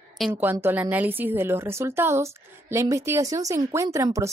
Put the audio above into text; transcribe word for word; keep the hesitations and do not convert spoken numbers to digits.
En cuanto al análisis de los resultados, la investigación se encuentra en proceso.